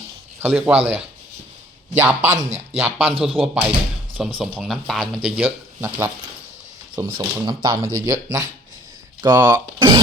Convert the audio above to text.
เขาเรียกว่าอะไรอะ ยาปั้นเนี่ยยาปั้นทั่ว ๆ ไปเนี่ยส่วนผสมของน้ำตาลมันจะเยอะนะครับ ส่วนผสมของน้ำตาลมันจะเยอะนะ ก็